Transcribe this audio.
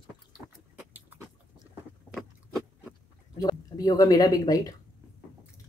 अभी होगा मेरा बिग बाइट।